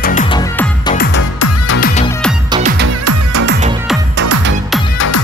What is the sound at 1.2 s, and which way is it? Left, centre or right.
Music, left.